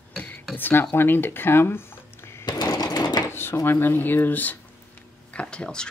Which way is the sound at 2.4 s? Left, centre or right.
Left.